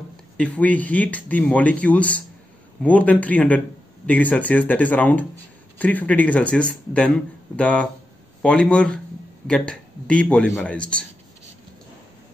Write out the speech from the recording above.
If we heat the molecules more than 300 degrees Celsius, that is around 350 degrees Celsius, then the polymer get depolymerized.